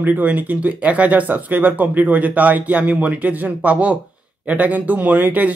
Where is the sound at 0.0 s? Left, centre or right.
Right.